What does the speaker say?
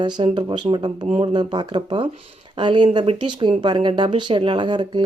Centre portion மட்டும் மூடினது பார்க்குறப்போ. அதுலேயும் இந்த பிரிட்டிஷ் குயின் பாருங்கள், டபுள் ஷேடில் அழகாக இருக்குது.